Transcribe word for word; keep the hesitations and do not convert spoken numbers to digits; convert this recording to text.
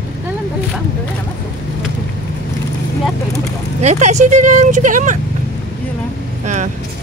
Dalam dalam bang, dia nak masuk. Ini apa ni? Letak situ dalam juga lah, Mak. Yalah. Ha.